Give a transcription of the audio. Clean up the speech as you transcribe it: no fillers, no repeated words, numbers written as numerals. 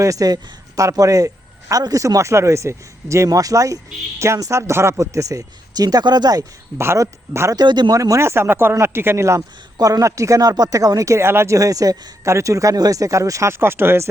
রয়েছে, তারপরে আরও কিছু মশলা রয়েছে, যে মশলায় ক্যান্সার ধরা পড়তেছে। চিন্তা করা যায়, ভারতে ওই যে মনে আছে আমরা করোনার টিকা নিলাম, করোনার টিকা নেওয়ার পর থেকে অনেকের অ্যালার্জি হয়েছে, কারো চুলকানি হয়েছে, কারো শ্বাসকষ্ট হয়েছে।